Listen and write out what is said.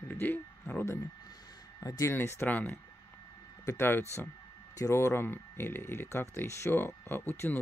Людей, народами. Отдельные страны пытаются террором или как-то еще утянуть.